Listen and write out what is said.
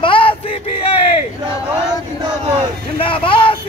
CPI Zindabad.